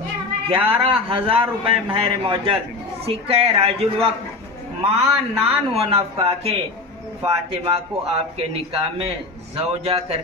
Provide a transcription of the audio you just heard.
11,000 रुपए महर मुअज्जल सिक्का राजुल वक्त माँ नान व नफ़का के फातिमा को आपके निकाह में ज़ौजा कर।